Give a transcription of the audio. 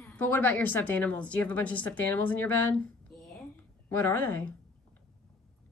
But what about your stuffed animals? Do you have a bunch of stuffed animals in your bed? Yeah. What are they?